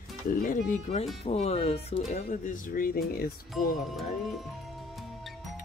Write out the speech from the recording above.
Let it be great for us, whoever this reading is for, right?